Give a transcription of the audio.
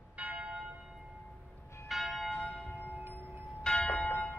(no speech)